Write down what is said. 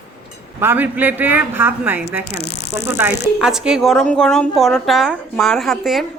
ভাবির প্লেটে ভাত নাই, দেখেন কত ডাইট। আজকে গরম গরম পরোটা মার হাতের।